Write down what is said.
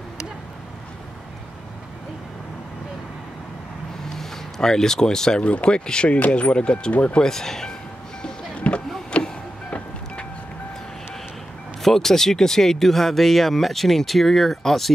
All right, let's go inside real quick, show you guys what I got to work with. Folks, as you can see, I do have a matching interior Ottsy